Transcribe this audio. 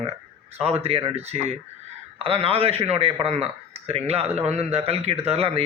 சாவித்திரியாக நடித்து, அதான் நாகாஸ்வினோடைய படம் தான், சரிங்களா? அதில் வந்து இந்த கல்கி எடுத்தார்ல அந்த.